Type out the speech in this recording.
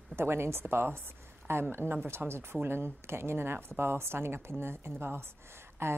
That went into the bath. A number of times I'd fallen getting in and out of the bath, standing up in the bath.